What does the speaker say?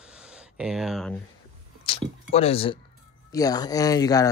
And what is it? Yeah, and you got